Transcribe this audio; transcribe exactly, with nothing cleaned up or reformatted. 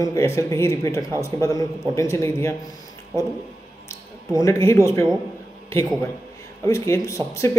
उनको S L पे ही repeat रखा। उसके बाद हमने उनको पोटेंसी नहीं दिया और टू हंड्रेड के ही डोज पे वो ठीक हो गए। अब इस केस में सबसे।